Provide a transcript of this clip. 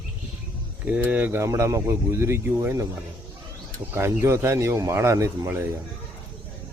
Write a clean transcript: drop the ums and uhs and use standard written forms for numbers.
કે ગામડામાં કોઈ ગુજરી ગયું હોય ને મારે તો કાંજો થાય ને એવો માણા નથી મળે એમ.